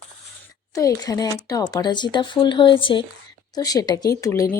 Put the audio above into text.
তো এখানে একটা অপরাজিতা ফুল হয়েছে, তো সেটাকেই তুলে।